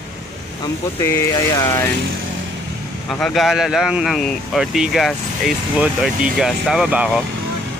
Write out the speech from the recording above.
Ang puti, ayan. Makagala lang ng Ortigas, Eastwood Ortigas. Tama ba ako?